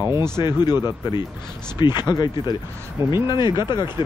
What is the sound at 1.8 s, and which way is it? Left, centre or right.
Speech, left.